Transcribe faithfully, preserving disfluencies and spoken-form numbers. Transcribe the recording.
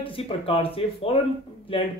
किसी प्रकार से फॉरेन लैंड।